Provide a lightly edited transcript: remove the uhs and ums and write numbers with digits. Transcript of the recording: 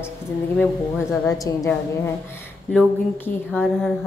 की ज़िंदगी में बहुत ज़्यादा चेंज आ गया है। लोग इनकी हर हर।